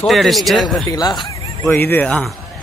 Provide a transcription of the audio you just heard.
அடிச்சுட்டு பார்த்தீங்களா? ஓ இது.